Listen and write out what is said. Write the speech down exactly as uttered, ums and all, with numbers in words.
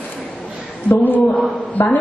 너무 많은.